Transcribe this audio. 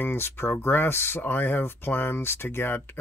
Things progress, I have plans to get